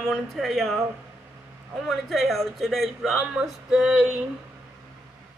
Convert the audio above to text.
I want to tell y'all today's Vlogmas Day.